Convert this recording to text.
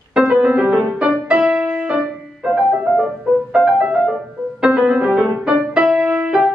(no speech)